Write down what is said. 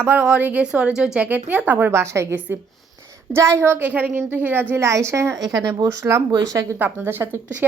আবার অরে গেছি, অরে যে জ্যাকেট নিয়ে তারপরে বাসায় গেছি। যাই হোক, এখানে কিন্তু হীরাঝিলে আইসা এখানে বসলাম, বৈশা কিন্তু আপনাদের সাথে একটু।